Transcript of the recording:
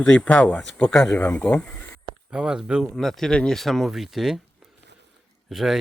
Tutaj pałac, pokażę wam go. Pałac był na tyle niesamowity, że